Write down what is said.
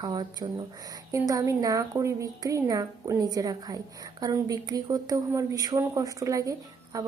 খাওয়ার জন্য। কিন্তু আমি না করি বিক্রি, না নিজেরা খাই, কারণ বিক্রি করতেও আমার ভীষণ কষ্ট লাগে। আবার।